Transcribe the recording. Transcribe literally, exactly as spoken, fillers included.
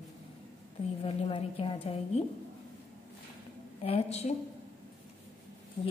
तो ये वैल्यू हमारी क्या आ जाएगी, एच। ये।